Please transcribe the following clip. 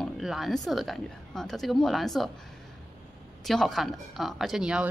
蓝色的感觉啊，它这个墨蓝色挺好看的啊，而且你要。